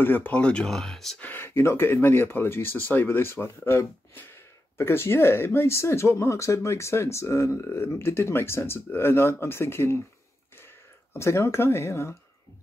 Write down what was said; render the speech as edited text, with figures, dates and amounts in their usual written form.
Apologise. You're not getting many apologies, to savour this one. Because, yeah, it made sense. What Mark said makes sense. And it did make sense. And I'm thinking, okay, you know.